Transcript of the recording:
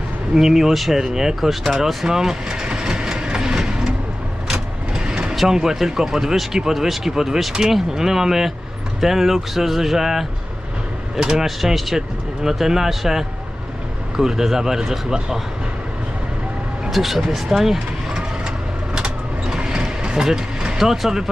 Niemiłosiernie, koszta rosną. Ciągłe tylko podwyżki, podwyżki, podwyżki. My mamy ten luksus, że na szczęście no te nasze, kurde, za bardzo chyba, o. Tu sobie stań. Że to, co.